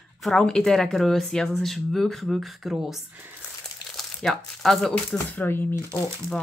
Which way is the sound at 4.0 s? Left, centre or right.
Centre.